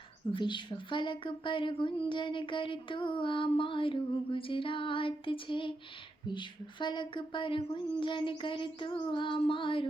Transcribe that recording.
વિશ્વ ફલક પર ગુંજન કરતું આ મારું ગુજરાત છે. વિશ્વ ફલક પર ગુંજન કરતું આ મારું.